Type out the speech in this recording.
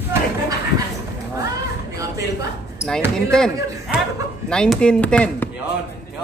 19-10. 19-10. Yun.